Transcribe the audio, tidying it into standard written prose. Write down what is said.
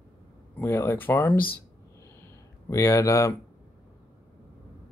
We got like farms. We got.